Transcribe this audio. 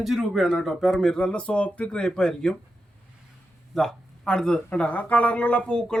രൂപയാണ് കേട്ടോ per metre. നല്ല സോഫ്റ്റ് ക്രേപ്പ് ആയിരിക്കും. ഇതാ അടുത്തത് കേട്ടോ, ആ കളറിലുള്ള പൂക്കൾ.